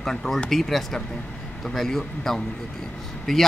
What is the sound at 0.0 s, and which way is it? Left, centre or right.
A man's voice, centre.